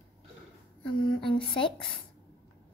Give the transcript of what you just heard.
I'm 6.